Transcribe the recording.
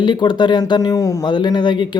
ಎಲ್ಲಿ ಕೊಡ್ತಾರೆ ಅಂತ ನೀವು ಮೊದಲನೇದಾಗಿ.